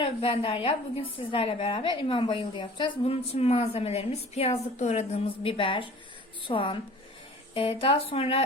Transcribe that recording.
Merhaba, ben Derya. Bugün sizlerle beraber İmam Bayıldı yapacağız. Bunun için malzemelerimiz piyazlık doğradığımız biber, soğan, daha sonra